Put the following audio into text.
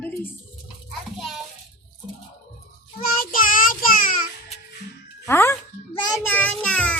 Bilis. Okay. Banana. Ha? Banana.